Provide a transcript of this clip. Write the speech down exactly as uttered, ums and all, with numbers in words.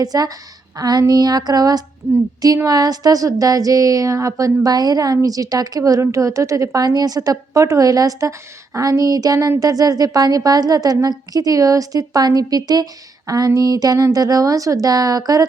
आणि अकरा वाज तीन वाजतासुद्धा जे आपण बाहेर आम्ही जी टाकी भरून ठेवतो तर ते पाणी असं तप्पट व्हायला असतं आणि त्यानंतर जर ते पाणी पाजलं तर नक्की ती व्यवस्थित पाणी पिते आणि त्यानंतर रवंथसुद्धा करत.